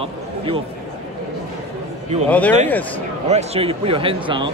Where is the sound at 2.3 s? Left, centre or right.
Centre.